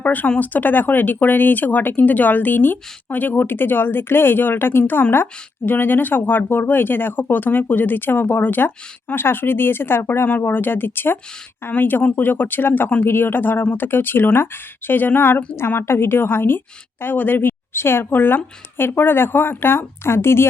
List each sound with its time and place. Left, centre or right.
0.0 s speech: left
10.2 s speech: left